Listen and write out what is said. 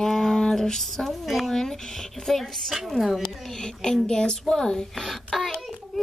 Dad or someone if they've seen them. And guess what? I